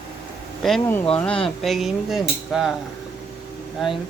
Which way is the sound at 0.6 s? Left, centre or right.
Centre.